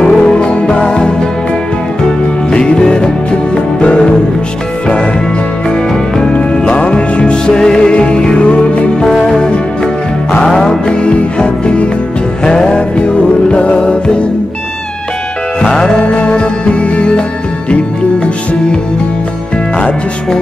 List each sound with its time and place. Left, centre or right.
0.0 s music: left
2.5 s music: centre
6.3 s music: left
9.2 s music: centre
15.6 s music: centre
18.2 s music: left